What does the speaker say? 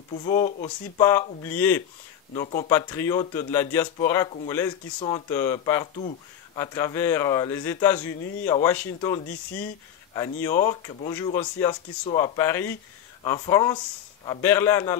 Nous pouvons aussi pas oublier nos compatriotes de la diaspora congolaise qui sont partout à travers les États-Unis, à Washington DC, à New York. Bonjour aussi à ceux qui sont à Paris, en France, à Berlin, en